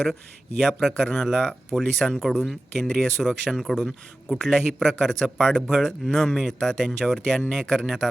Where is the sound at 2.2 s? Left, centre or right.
Centre.